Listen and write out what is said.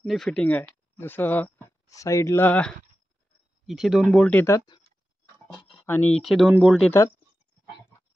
Fitting आहे. जसं साईडला इथे दोन बोल्ट येतात आणि इथे दोन बोल्ट येतात.